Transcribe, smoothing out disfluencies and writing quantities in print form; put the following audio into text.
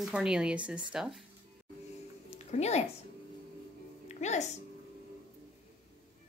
Cornelius's stuff. Cornelius. Cornelius.